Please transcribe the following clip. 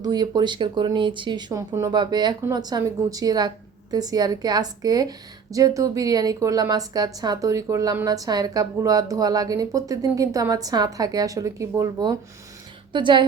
ধুয়ে পরিষ্কার করে নিয়েছি সম্পূর্ণভাবে। এখন হচ্ছে আমি গুছিয়ে রাখতেছি আর কি। আজকে যেহেতু বিরিয়ানি করলাম, আজকে আর ছা তৈরি করলাম না, ছায়ের কাপগুলো আর ধোয়া লাগেনি। প্রত্যেকদিন কিন্তু আমার ছা থাকে, আসলে কি বলবো। তো যাই।